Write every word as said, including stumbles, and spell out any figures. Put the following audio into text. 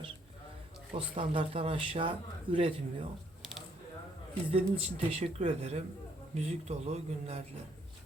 O standarttan aşağı üretmiyor. İzlediğiniz için teşekkür ederim. Müzik dolu günler dilerim.